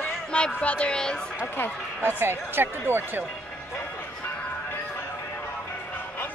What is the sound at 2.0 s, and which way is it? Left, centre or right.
Speech, right.